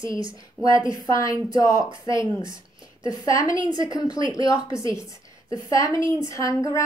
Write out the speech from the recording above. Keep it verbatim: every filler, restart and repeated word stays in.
Where they find dark things. The feminines are completely opposite. The feminines hang around.